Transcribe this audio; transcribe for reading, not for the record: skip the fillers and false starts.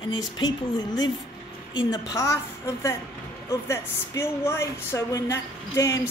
And there's people who live in the path of that spillway. So when that dam